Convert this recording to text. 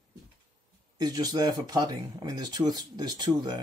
is just there for padding. I mean, there's two there.